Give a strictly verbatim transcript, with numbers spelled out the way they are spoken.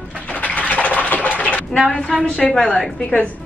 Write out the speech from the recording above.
Now it's time to shave my legs because